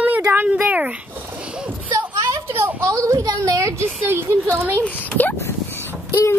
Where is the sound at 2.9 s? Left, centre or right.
Right.